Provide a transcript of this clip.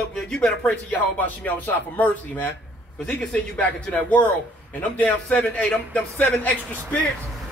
You better pray to Yahweh Bashem Yahawashi for mercy, man. Because he can send you back into that world. And them damn 7, 8, them seven extra spirits.